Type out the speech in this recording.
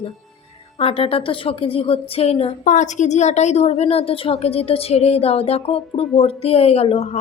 আটাটা তো 6 কেজি হচ্ছেই না, 5 কেজি আটাই ধরবে না, তো 6 কেজি তো ছেড়েই দাও। দেখো পুরো ভর্তি হয়ে গেল।